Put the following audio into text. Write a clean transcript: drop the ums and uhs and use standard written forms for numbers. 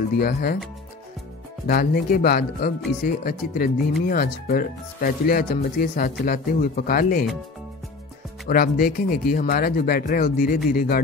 दिया है। डालने के बाद अब इसे अच्छी तरह धीमी आंच पर स्पैचुला या चम्मच के साथ चलाते हुए पका लें और आप देखेंगे कि हमारा जो बैटर है वो धीरे धीरे गाढ़ा।